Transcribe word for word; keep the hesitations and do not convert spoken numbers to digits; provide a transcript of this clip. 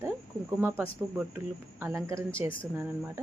కుంకుమ పసుపు బొట్టులు అలంకరణ చేస్తున్నాను అనమాట.